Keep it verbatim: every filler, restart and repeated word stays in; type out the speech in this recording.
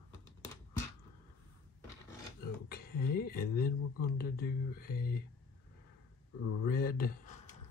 Okay, and then we're going to do a red.